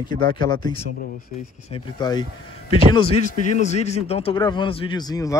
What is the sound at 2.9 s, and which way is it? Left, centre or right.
A man's voice, centre.